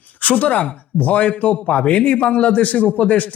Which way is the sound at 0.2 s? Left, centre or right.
Left.